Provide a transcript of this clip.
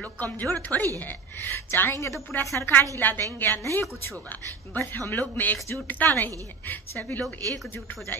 लोग कमजोर थोड़ी है, चाहेंगे तो पूरा सरकार हिला देंगे या नहीं कुछ होगा। बस हम लोग में एकजुटता नहीं है, सभी लोग एकजुट हो जाइए।